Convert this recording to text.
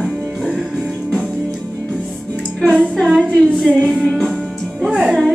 Christ died to save me. What?